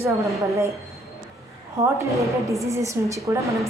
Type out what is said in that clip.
అవ్వడం వల్ల heart related diseases నుంచి కూడా మనం.